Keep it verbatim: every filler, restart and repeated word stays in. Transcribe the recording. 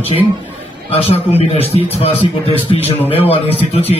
Așa cum bine știți, vă asigur de sprijinul meu al instituției.